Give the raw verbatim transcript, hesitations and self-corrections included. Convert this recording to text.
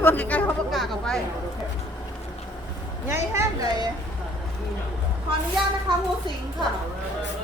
เบิ่งใกล้ๆเขาประกาศออกไป ใหญ่แห้งเลย ขออนุญาตนะคะงูสิงค่ะ